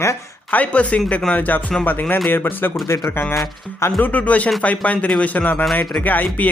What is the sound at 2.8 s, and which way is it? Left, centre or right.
Speech, left.